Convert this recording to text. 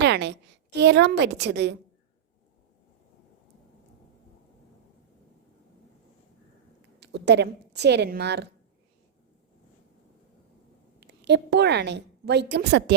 ആരാണ് കേരളം ഭരിച്ചത്? ഉത്തരം ചേരന്മാർ. എപ്പോഴാണ് വൈക്കം സത്യാഗ്രഹം?